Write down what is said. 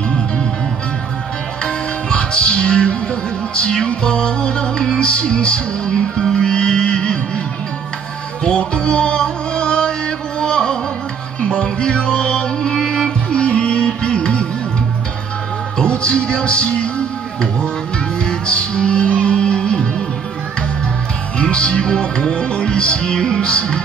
目睭内只有别人心相对，孤单的我望向天边，佗一粒是我的星，不是我欢喜相思。